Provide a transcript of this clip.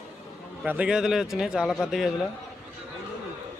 పెద్ద గేదెలు వచ్చినాయి, చాలా పెద్ద గేదెలు.